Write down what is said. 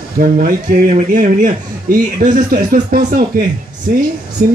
Como hay que bienvenida, bienvenida. ¿Y entonces es tu esposa o qué? ¿Sí? ¿Sí?